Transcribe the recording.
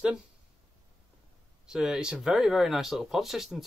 So it's a very, very nice little pod system,